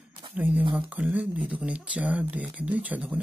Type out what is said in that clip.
2 দিয়ে ভাগ করলে 2 দুগুণে 4, 2 একে 2, 6 দুগুণে।